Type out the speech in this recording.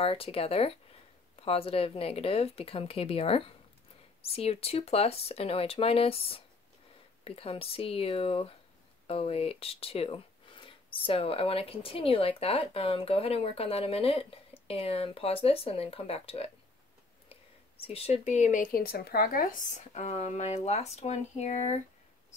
Together, positive, negative, become KBr. Cu2 plus and OH minus become CuOH2. So I want to continue like that. Go ahead and work on that a minute and pause this and then come back to it. So you should be making some progress. My last one here,